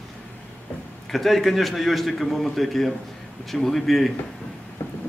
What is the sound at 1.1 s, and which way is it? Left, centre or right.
A man's voice, centre.